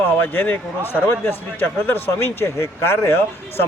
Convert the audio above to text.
व्हावा, जेणेकरून सर्वज्ञ श्री चक्रधर स्वामींचे हे कार्य.